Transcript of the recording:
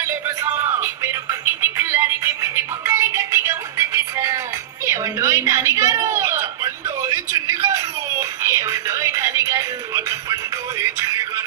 నీ పేరు పక్కింటి పిల్లాడికి పెట్టి కుక్కలి గట్టిగా ముద్దెట్టేశా. ఏమండోయ్ నానిగారు, చెప్పండోయ్ చిన్ని గారు, ఏమండోయ్ నానిగారు, చెప్పండోయ్ చిన్ని గారు.